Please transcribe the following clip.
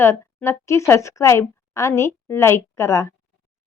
तर नक्की सबस्क्राईब आणि लाईक करा.